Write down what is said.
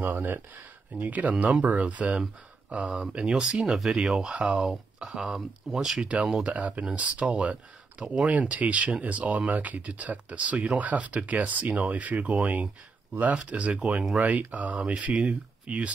On it, and you get a number of them, and you'll see in the video how once you download the app and install it, the orientation is automatically detected, so you don't have to guess, you know, if you're going left, is it going right? If you use